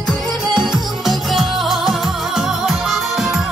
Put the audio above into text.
Tine în păcat.